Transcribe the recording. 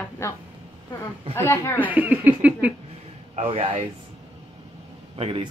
No. Mm-mm. I got hair on it. Oh, guys. Look at these.